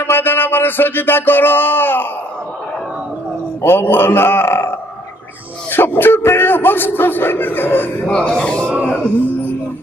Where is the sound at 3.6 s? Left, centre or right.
Left.